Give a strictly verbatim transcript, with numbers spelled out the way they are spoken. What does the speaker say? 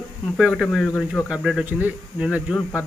ముప్పై ఒకటి మూవీ గురించి ఒక అప్డేట్ వచ్చింది. నిన్న జూన్.